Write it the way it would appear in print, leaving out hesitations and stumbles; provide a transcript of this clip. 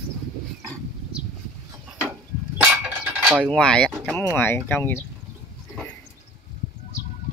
Coi ngoài á, chấm ngoài trong gì đó.